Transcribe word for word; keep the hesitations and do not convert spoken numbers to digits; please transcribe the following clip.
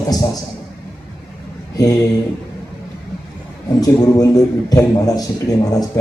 कसा असावा हे आमचे गुरुबंधू विठ्ठल महाराज शेकडे महाराज.